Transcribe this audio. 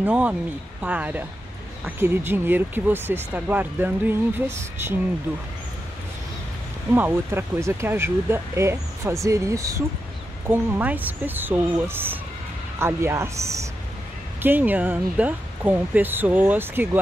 Nome para aquele dinheiro que você está guardando e investindo. Uma outra coisa que ajuda é fazer isso com mais pessoas. Aliás, quem anda com pessoas que